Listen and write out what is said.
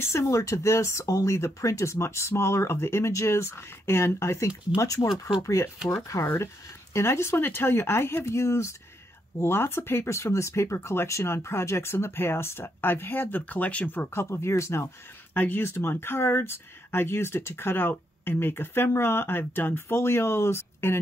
Similar to this, only the print is much smaller of the images and I think much more appropriate for a card. And I just want to tell you, I have used lots of papers from this paper collection on projects in the past. I've had the collection for a couple of years now. I've used them on cards. I've used it to cut out and make ephemera. I've done folios and a